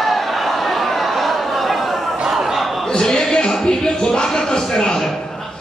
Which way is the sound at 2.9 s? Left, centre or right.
Left.